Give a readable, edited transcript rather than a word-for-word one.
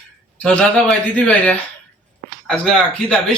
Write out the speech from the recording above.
তো দাদা ভাই, দিদি ভাইরা, আজকে খিদা বেশি।